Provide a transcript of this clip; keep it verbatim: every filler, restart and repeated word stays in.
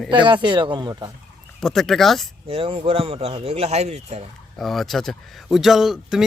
এটা গাছ এরকম মোটা, প্রত্যেকটা গাছ এরকম গোড়া মোটা হবে। এগুলো হাইব্রিড চারা। ও, আচ্ছা আচ্ছা। উজ্জ্বল, তুমি।